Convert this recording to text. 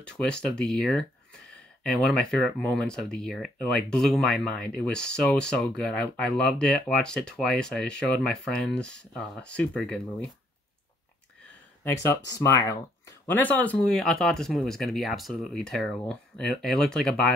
Twist of the year and one of my favorite moments of the year. It like blew my mind. It was so, so good. I loved it. Watched it twice. I showed my friends. Super good movie. Next up, Smile. When I saw this movie, I thought this movie was going to be absolutely terrible. It looked like a